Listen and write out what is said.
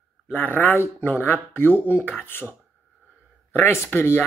La Rai non ha più un cazzo. Respiriamo.